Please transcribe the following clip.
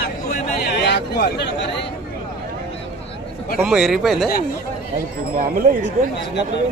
కొమ్మ ఇరిగిపోయిందా? మామూలుగా ఇరిగిపోయింది చిన్నప్పుడు.